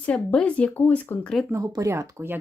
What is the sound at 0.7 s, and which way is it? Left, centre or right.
Speech, left.